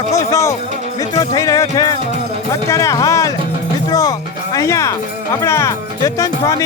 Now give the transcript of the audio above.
મહોત્સવ મિત્રો થઈ રહ્યો છે. અત્યારે હાલ મિત્રો અહીંયા આપણા ચેતન સ્વામી.